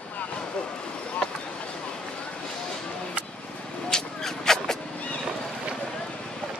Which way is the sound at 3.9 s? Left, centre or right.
Centre.